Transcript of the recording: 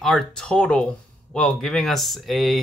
Our total, well, giving us a